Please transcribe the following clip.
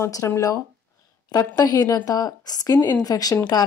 సంవత్సరంలో రక్తహీనత, skin infection.